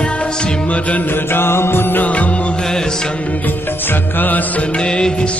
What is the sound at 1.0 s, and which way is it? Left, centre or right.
Music, left.